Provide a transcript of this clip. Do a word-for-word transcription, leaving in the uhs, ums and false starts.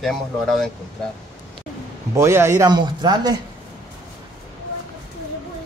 Que hemos logrado encontrar. Voy a ir a mostrarles.